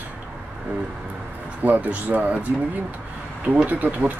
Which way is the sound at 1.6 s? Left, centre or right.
Right.